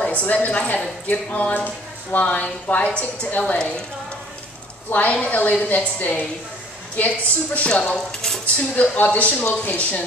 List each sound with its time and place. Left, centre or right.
0.0 s a woman's voice: left
4.8 s a woman's voice: left
7.9 s cutlery: centre
8.7 s a woman's voice: left